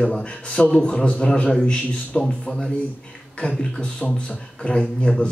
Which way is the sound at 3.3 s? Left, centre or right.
Centre.